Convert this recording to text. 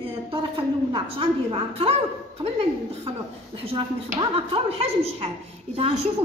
الطريقة الأولى اش غنديروا؟ غنقراو قبل ما ندخلوا الحجرة في المخبار، غنقراو الحجم شحال. إذا غنشوفوا.